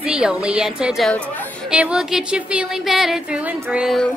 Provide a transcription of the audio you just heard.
The only antidote. It will get you feeling better through and through.